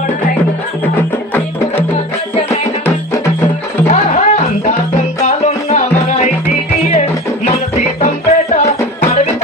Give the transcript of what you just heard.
అందాసంతాలున్న మన ఐటీడీఏ మన సీతంపేట అడవి.